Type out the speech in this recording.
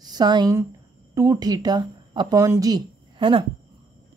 Sine 2 theta upon g, है ना।